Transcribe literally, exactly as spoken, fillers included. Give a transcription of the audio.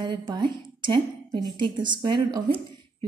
Divided by ten. When you take the square root of it, you